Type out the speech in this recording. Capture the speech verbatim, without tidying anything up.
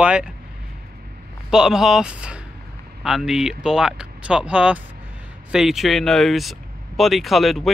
White bottom half and the black top half, featuring those body coloured.